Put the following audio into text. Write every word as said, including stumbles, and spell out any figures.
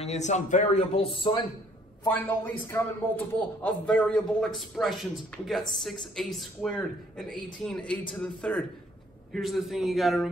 In some variables, son. Find the least common multiple of variable expressions. We got six a squared and eighteen a to the third. Here's the thing you gotta remember.